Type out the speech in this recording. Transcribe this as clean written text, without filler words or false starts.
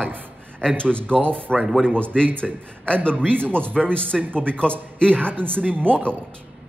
And to his girlfriend when he was dating. And the reason was very simple, because he hadn't seen him modeled.